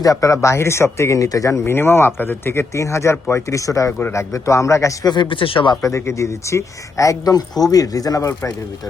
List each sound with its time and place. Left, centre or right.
0.0 s speech: left
1.7 s speech: left